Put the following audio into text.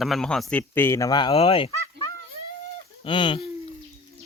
แต่มันบ่ฮอด10 ปีนะว่า เอ้ย